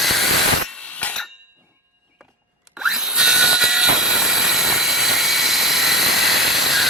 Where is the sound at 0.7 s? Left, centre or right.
Left.